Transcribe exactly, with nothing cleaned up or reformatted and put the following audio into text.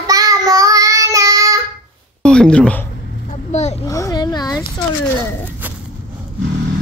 아빠 뭐하나? 어, 힘들어. 아빠 이거 하면 안 쏠래.